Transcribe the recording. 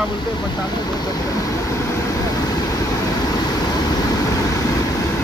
बोलते पण चांगलं.